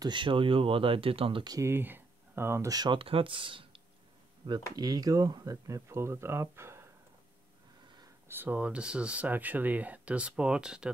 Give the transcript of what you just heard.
To show you what I did on the key, on the shortcuts with EAGL. Let me pull it up. So this is actually this board that